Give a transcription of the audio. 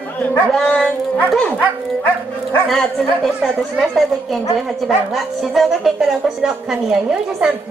One, go。さあ、続いてスタートしました。ゼッケン18番は静岡県からお越しの神谷裕二さん。